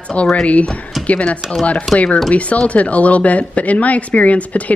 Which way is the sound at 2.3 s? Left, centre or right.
Left.